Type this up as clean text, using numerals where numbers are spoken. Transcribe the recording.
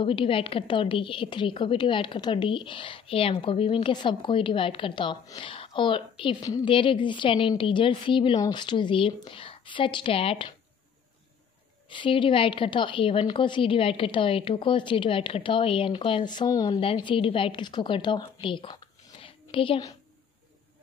भी डिवाइड करता हूँ, DA3 को भी डिवाइड करता हूँ, DAM को भी, इनके सबको ही डिवाइड करता हूँ। और if there exist an integer c belongs to Z such that c divide करता हूँ a1 को, सी डिवाइड करता हूँ a2 को, सी डिवाइड करता हूँ an को, and so on, then c divide किसको करता हूँ, डी को, ठीक है।